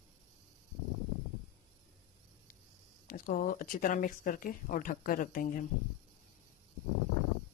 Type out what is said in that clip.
इसको अच्छी तरह मिक्स करके और ढक कर रख देंगे हम।